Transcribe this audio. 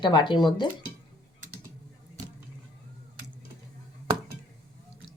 একটা বাটির মধ্যে।